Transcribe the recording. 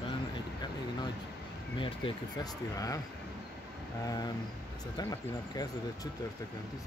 Egy elég nagy mértékű fesztivál. Ez a tegnapi nap kezdődött csütörtökön.